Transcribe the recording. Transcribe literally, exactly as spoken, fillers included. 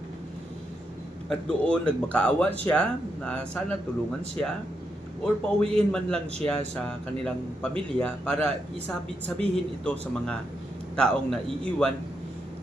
At doon nagmakaawa siya na sana tulungan siya or pauwiin man lang siya sa kanilang pamilya para isabi, sabihin ito sa mga taong naiiwan.